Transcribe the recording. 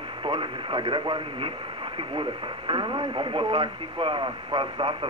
Stories do Instagram, agora ninguém segura. Vamos botar aqui com as datas.